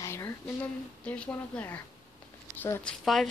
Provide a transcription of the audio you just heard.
And then there's one up there. So that's 5